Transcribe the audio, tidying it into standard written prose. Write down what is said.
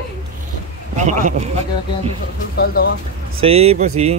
Para que vean su sueldo, va. Sí, pues sí.